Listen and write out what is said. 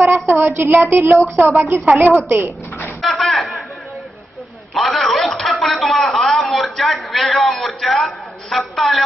जिल्ह्यातील लोक सहभागी झाले होते. माझं रोखठोकपणे तुम्हाला हा मोर्चा एक वेगळा मोर्चा सत्ता.